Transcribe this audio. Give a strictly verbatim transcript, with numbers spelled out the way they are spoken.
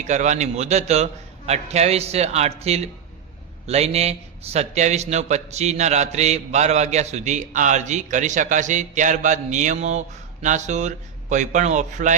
કરવાની મુદત અઠ્યાવીસ આઠથી લઈને સત્યાવીસ નવ પચીસના રાત્રે બાર વાગ્યા સુધી આ અરજી કરી શકાશે. ત્યારબાદ નિયમોના સુર કોઈપણ ઓફલાઈન.